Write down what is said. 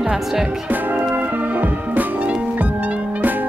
Fantastic.